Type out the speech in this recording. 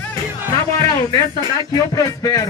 Na moral, nessa daqui eu prospero.